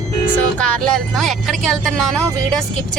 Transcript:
So కార్లో వెళ్తున్నాం. ఎక్కడికి వెళ్తున్నానో వీడియో స్కిప్.